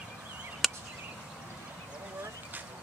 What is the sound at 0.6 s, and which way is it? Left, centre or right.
Chop, centre.